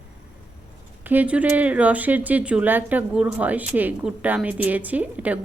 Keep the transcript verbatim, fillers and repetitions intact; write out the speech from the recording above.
খেজুরের রসের যে জুলা একটা গুড় হয়, সেই গুড়টা আমি দিয়েছি। এটা।